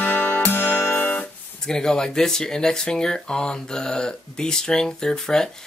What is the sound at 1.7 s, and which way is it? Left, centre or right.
Speech, centre.